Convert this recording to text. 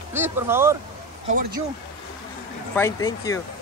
Please, por favor. How are you? Fine, thank you.